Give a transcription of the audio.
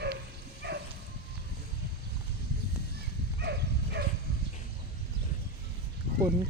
ขน